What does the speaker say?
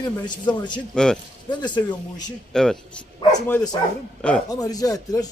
Ben hiçbir zaman için. Evet. Ben de seviyorum bu işi. Evet. Uçurmayı da seviyorum. Evet. Ama rica ettiler.